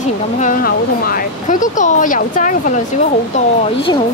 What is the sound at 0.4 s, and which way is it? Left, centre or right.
A woman's voice, left.